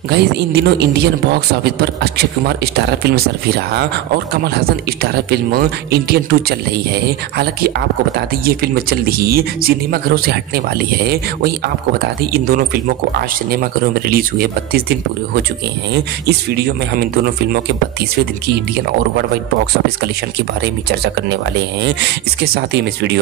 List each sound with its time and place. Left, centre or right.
0.1 s speech: right
15.9 s speech: right
22.4 s speech: right